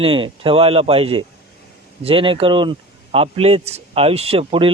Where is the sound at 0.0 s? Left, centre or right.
Right.